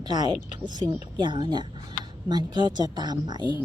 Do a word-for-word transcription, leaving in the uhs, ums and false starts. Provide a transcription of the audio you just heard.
กายทุกสิ่งทุกอย่างเนี่ย มันก็จะตามมาเอง